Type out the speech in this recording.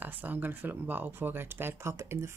So I'm going to fill up my bottle before I go to bed, pop it in the